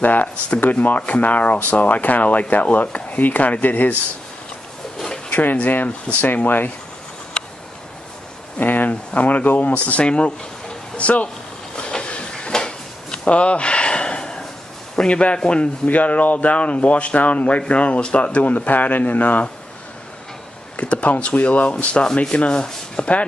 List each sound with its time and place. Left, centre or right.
0.0 s speech: left
0.5 s rub: left
5.3 s speech: left
8.5 s speech: left
11.0 s rub: left
11.7 s drawer open or close: left
15.0 s sanding: left
15.9 s rub: left
20.7 s rub: left
22.0 s sanding: centre